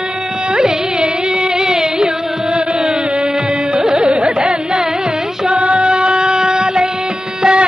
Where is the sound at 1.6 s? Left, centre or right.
Right.